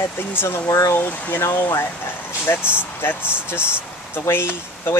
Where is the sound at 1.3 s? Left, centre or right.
Left.